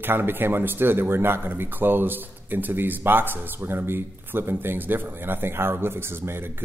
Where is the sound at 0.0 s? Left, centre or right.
Right.